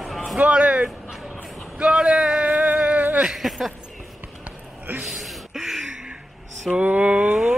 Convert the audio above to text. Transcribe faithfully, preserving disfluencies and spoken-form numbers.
Got it! Got it! So.